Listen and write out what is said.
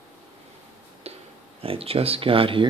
I just got here.